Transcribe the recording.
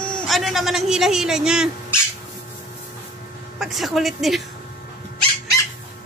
Ano naman ang hila-hila niya? Pag sa kulit din.